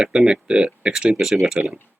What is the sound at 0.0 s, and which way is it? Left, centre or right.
Speech, centre.